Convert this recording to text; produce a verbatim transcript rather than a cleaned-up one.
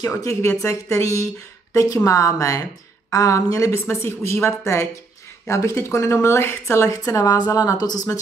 O těch věcech, které teď máme a měli bychom si jich užívat teď. Já bych teď jenom lehce, lehce navázala na to, co jsme